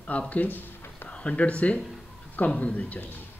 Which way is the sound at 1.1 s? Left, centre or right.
Left.